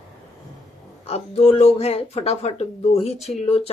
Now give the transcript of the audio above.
अब दो लोग हैं, फटाफट दो ही छील लो।